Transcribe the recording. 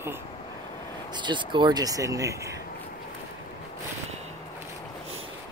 It's just gorgeous, isn't it?